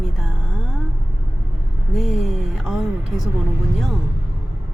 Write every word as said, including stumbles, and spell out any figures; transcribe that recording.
네, 아유, 계속 오는군요.